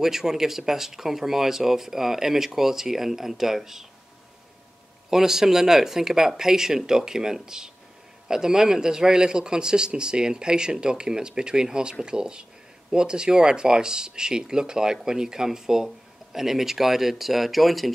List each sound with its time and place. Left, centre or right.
0.0 s a man's voice: centre
5.1 s a man's voice: centre